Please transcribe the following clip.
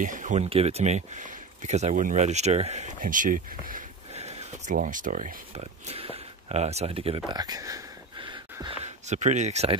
Wouldn't give it to me because I wouldn't register, and it's a long story, but so I had to give it back. So pretty excited.